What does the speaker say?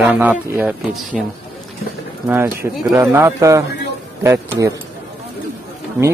Гранат и апельсин. Значит, граната 5 лир.